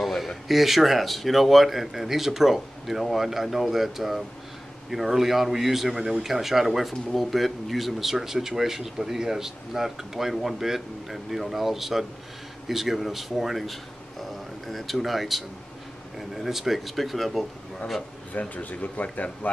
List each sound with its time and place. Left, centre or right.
0.0 s a sound: centre
0.5 s speech: centre
18.5 s speech: left